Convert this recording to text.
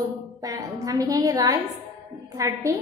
हम लिखेंगे राइस 30।